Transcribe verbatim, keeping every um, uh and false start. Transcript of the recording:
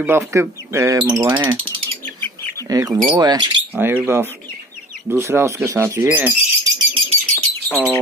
बफ के मंगवाए हैं, एक वो है आई बफ, दूसरा उसके साथ ये है। और।